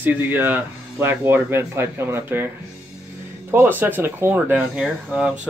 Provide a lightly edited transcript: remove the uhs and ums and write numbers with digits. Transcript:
See the black water vent pipe coming up there. Toilet sits in the corner down here, so.